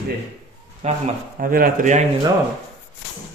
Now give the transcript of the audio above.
Rahmat. Operator yangida.